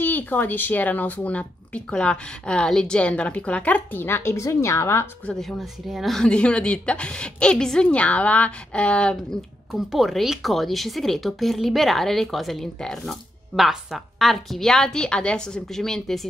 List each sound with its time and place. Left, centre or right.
0.0 s speech: left
5.3 s speech: centre
6.1 s a woman's voice: centre